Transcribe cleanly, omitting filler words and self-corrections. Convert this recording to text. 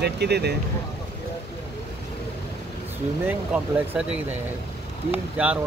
कितें तें? स्विमींग कॉम्प्लेक्साचें कितें 3-4.